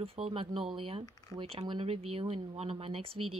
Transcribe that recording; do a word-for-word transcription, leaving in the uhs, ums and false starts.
Beautiful Magnolia, which I'm gonna review in one of my next videos.